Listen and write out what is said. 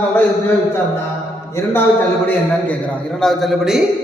இதுவே வித்தாருன்னா இரண்டாவது தள்ளுபடி என்னன்னு கேட்குறாங்க. இரண்டாவது தள்ளுபடி.